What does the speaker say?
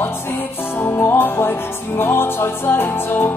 接受我跪，是我在製造。